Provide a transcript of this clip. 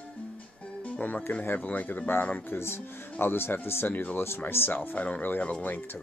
Well, I'm not going to have a link at the bottom because I'll just have to send you the list myself. I don't really have a link to